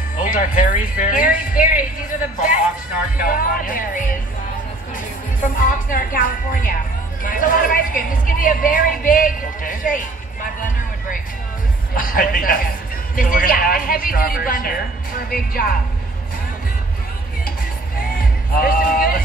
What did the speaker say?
Those are Harry's berries. Harry's berries. These are the From best Oxnard, California. Strawberries from Oxnard, California. It's a lot of ice cream. This can be a very big shake. My blender would break. Yes. So we're This is, yeah, a heavy duty blender here for a big job. There's some good